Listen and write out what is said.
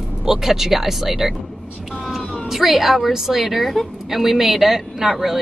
We'll catch you guys later. 3 hours later, and we made it. Not really.